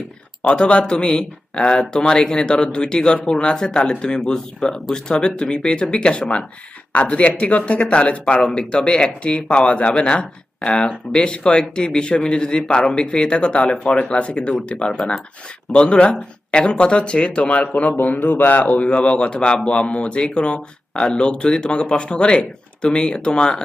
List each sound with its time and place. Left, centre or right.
0.4 s speech: left
8.2 s speech: left